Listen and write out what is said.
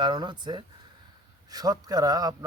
কারণ হচ্ছে শতকরা আপনার।